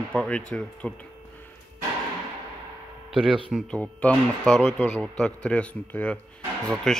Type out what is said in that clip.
Эти тут треснуто. Вот там на второй тоже вот так треснуто. Я за тысячу.